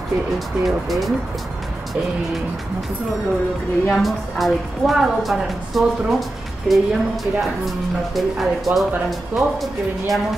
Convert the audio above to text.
Este hotel nosotros lo creíamos adecuado para nosotros, creíamos que era un hotel adecuado para los dos porque veníamos.